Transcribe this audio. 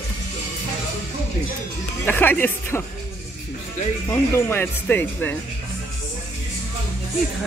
Да honey. Он думает, стейк, да.